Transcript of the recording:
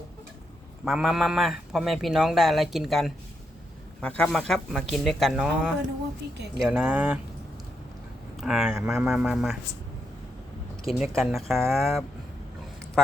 มามามามาพ่อแม่พี่น้องได้อะไรกินกัน มาครับมาครับ มากินด้วยกันเนาะ เออนึกว่าพี่แก เดี๋ยวนะ มามามามากินด้วยกันนะครับ